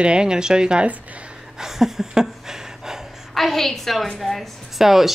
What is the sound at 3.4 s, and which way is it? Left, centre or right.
A woman's voice, centre.